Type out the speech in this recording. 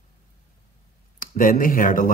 Then they heard a